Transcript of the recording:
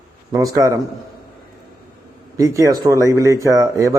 നമസ്കാരം. PK astro ലൈവിലേക്ക്.